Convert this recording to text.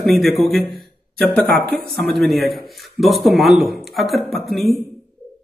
नहीं देखोगे जब तक आपके समझ में नहीं आएगा। दोस्तों, मान लो अगर पत्नी